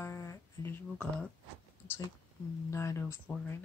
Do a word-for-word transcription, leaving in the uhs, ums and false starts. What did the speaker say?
I just woke up. It's like nine oh four right now.